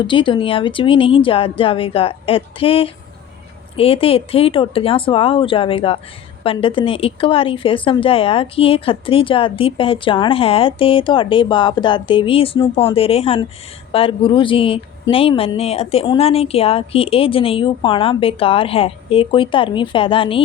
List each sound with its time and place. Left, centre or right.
0.0 s a woman's voice: left